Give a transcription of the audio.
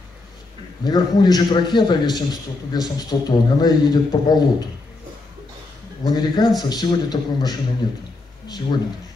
Наверху лежит ракета весом 100 тонн, и она едет по болоту. У американцев сегодня такой машины нет. Сегодня даже.